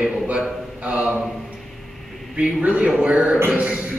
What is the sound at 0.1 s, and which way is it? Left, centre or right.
A man's voice, centre.